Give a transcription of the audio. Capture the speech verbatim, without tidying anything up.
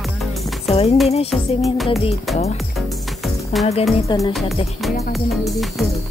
So, hindi na siya simento dito. Mga ganito na siya, te. Hindi na kasi nabibidyo.